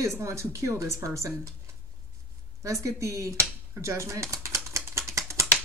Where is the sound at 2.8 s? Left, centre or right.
Right.